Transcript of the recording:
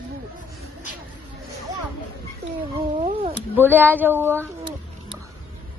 બોલે આ જવું.